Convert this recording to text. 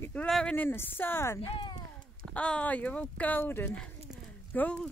You're glowing in the sun. Yeah. Oh, you're all golden. Golden.